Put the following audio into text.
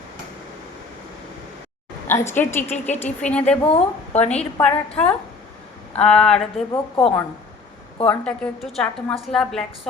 আজকে টিকলিকে টিফিনে দেব পনির পরাঠা আর দেব কর্ন। কর্নটাকে একটু চাট মশলা, ব্ল্যাক।